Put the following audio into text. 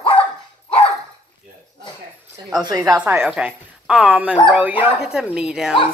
Yes. Okay. So Oh, so he's outside? Okay. Oh, Monroe, you don't get to meet him.